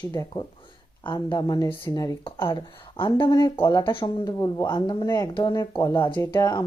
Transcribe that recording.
দেখো আন্দামানের সিনারি। আর আন্দামানের কলাটা সম্বন্ধে বলবো, আন্দামানের এক ধরনের কলা যেটা।